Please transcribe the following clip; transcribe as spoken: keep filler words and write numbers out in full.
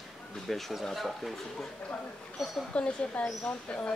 de belles choses à apporter au football. Est-ce que vous connaissez par exemple?